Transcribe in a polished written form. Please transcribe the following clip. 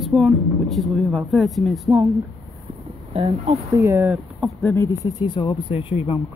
This one, which is will be about 30 minutes long, off the Media City, so obviously I show you around.